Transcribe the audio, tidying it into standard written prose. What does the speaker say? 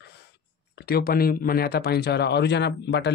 त्यो पनि मान्यता पाइन्छ र अरूजनाबाट।